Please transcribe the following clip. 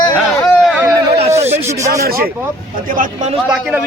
हा. तुम्ही नोट हातात बैल सुटी जाणार शे. आणि ते बाकी माणूस बाकीला.